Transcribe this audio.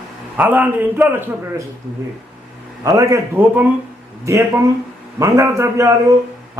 అలాంటి ఇంట్లో లక్ష్మి ప్రవేశిస్తుంది. అలాగే ధూపం, దీపం, మంగళ ద్రవ్యాలు.